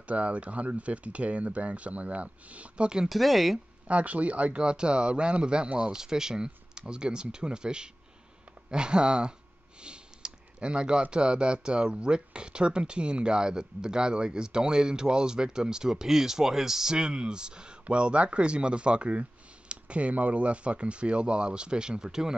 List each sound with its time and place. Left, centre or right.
0.0 s speech: right
3.1 s speech: centre
3.8 s speech: right; by 22.3 s centre